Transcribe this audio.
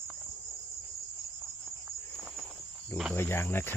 ดูเบอร์ยางนะค